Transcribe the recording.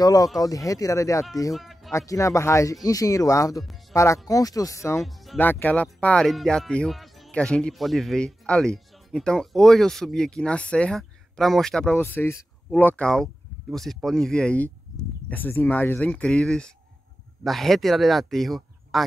É o local de retirada de aterro aqui na barragem Engenheiro Ávado para a construção daquela parede de aterro que a gente pode ver ali. Então hoje eu subi aqui na serra para mostrar para vocês o local e vocês podem ver aí essas imagens incríveis da retirada de aterro.